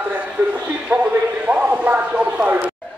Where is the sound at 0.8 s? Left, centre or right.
Right.